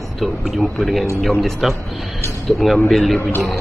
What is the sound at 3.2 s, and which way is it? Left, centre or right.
Speech, left.